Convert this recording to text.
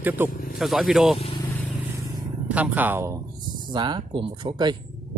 Tiếp tục theo dõi video, tham khảo giá của một số cây.